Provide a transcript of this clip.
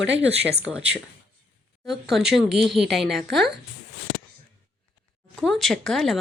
కూడా యూస్ చేసుకోవచ్చు. సో కొంచెం గీ హీట్ అయినాక చెక్క.